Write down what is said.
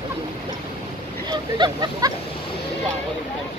我要一樣嘅中人，唔好話我哋唔係。